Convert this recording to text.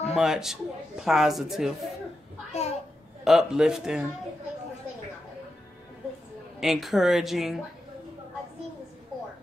Much positive, uplifting, encouraging.